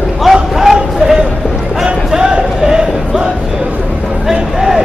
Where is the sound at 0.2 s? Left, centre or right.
Centre.